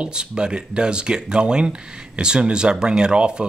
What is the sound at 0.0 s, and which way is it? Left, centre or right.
Speech, centre.